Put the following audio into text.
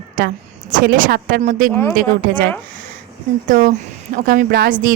ছেলে 7টার মধ্যে ঘুম থেকে উঠে যায়, তো ওকে আমি ব্রাশ দিয়ে।